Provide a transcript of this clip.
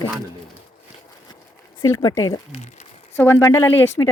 Silk ಬಟ್ಟೆ ಇದು. So ಒಂದು ಬಂಡಲಲ್ಲಿ ಎಷ್ಟು ಮೀಟರ್?